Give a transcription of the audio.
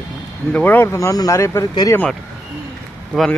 இந்த உழவர் சந்தை வந்து நிறைய பேருக்கு தெரிய மாட்டோம். பாருங்க.